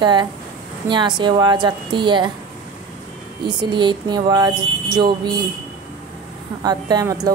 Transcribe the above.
है। यहाँ से आवाज़ आती है, इसलिए इतनी आवाज़ जो भी आता है मतलब।